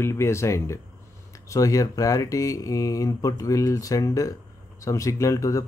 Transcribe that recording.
Will be assigned. So here priority input will send some signal to the